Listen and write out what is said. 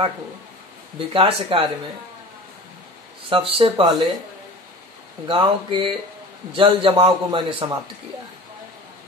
को विकास कार्य में सबसे पहले गांव के जल जमाव को मैंने समाप्त किया।